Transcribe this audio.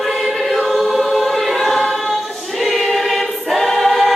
Щирим.